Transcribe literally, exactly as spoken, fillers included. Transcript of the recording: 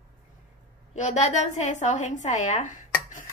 요 다담 세서 행사야.